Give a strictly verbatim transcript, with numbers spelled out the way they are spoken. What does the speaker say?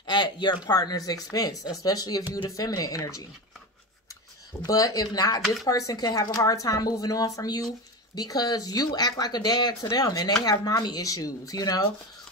at your partner's expense, especially if you the feminine energy. But if not, this person could have a hard time moving on from you because you act like a dad to them and they have mommy issues, you know?